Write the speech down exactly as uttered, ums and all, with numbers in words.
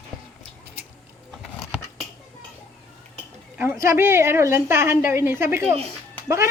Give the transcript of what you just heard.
Ah, sabi, ano, lantahan daw ini. Sabi ko, baka.